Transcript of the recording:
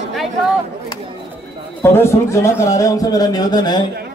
प्रवेश शुल्क जमा करा रहे हैं, उनसे मेरा निवेदन है।